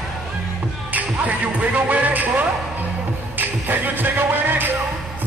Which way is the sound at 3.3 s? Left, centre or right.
Right.